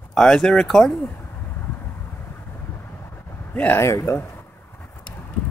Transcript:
All right, is it recording? Yeah, here we go.